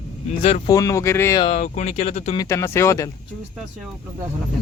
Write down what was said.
जर फोन वगैरे कोणी केलं तर तुम्ही त्यांना सेवा द्याल? 24 तास सेवा उपलब्ध असेल आपल्याला.